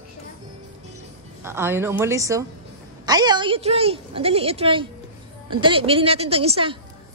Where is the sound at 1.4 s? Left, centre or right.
Centre.